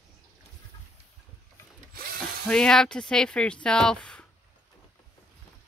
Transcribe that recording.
What do you have to say for yourself?